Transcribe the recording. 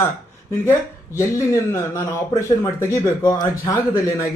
ನಿನಗೆ ಎಲ್ಲಿ ನಿನ್ನ ನಾನು ಆಪರೇಷನ್ ಮಾಡಿ ತೆಗಿಬೇಕೋ ಆ ಜಾಗದಲ್ಲಿ ಏನಾಗಿದೆ.